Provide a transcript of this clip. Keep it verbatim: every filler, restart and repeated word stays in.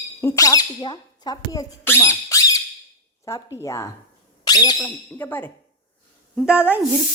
நீ சாப்பிட்டியா? சாப்பிட்டியா சித்துமா? சாப்பிட்டியா? கொய்யாப்பழம் இங்கே பாரு, இந்தா தான் இருக்கு.